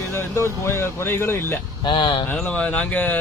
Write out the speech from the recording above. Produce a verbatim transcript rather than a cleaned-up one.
எந்த ஒரு குறை- குறைகளும் இல்ல. ஆ. அதனால நாங்க.